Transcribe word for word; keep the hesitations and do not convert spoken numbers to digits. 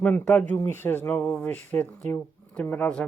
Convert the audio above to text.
Tadziu mi się znowu wyświetlił, tym razem.